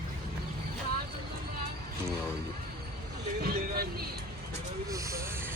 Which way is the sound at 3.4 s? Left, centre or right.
Right.